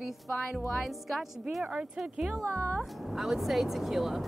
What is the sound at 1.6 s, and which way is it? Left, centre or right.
Speech, centre.